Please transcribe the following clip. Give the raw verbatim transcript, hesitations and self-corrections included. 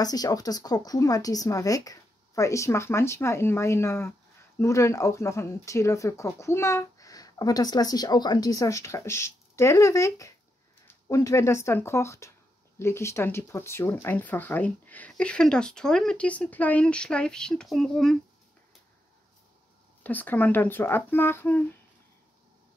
Lasse ich auch das Kurkuma diesmal weg, weil ich mache manchmal in meine Nudeln auch noch einen Teelöffel Kurkuma. Aber das lasse ich auch an dieser Stra- Stelle weg. Und wenn das dann kocht, lege ich dann die Portion einfach rein. Ich finde das toll mit diesen kleinen Schleifchen drumrum. Das kann man dann so abmachen.